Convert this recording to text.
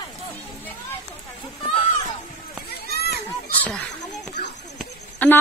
Acha.